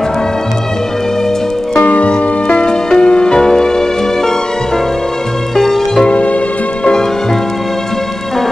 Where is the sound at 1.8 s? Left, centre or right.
Left; by 6.0 s centre.